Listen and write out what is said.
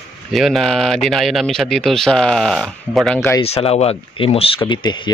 Yun, dinayo namin siya dito sa Barangay Salawag, Imus, Cavite.